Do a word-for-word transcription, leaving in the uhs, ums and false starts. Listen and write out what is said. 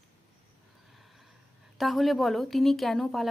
তাহলে বলো, তিনি কেন পালা?